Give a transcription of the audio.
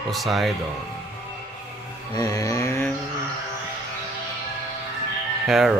Poseidon. And Hera.